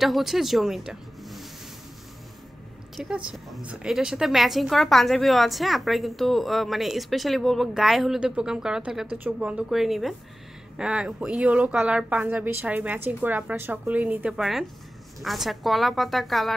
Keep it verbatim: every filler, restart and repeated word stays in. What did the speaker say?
এটা হচ্ছে জমিটা, ঠিক আছে। এটার সাথে ম্যাচিং করা পাঞ্জাবিও আছে। আপনারা কিন্তু মানে স্পেশালি বলবো গায়ে হলুদের প্রোগ্রাম করা থাকলে তো চোখ বন্ধ করে নেবেন। Yellow colour panjabi sari matching করে আপনারা সকলেই নিতে পারেন। আচ্ছা, কলা পাতা কালার।